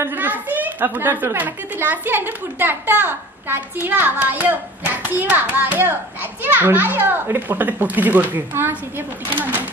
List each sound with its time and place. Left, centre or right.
0.0 s a child's voice: right